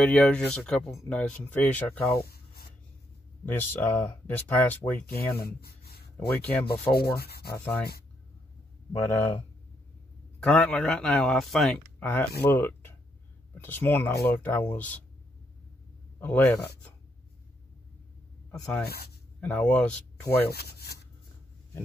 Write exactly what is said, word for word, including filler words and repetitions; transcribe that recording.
Videos, just a couple, you know, some fish I caught this uh, this past weekend and the weekend before, I think. But uh, currently right now, I think, I hadn't looked, but this morning I looked, I was eleventh, I think, and I was twelfth. And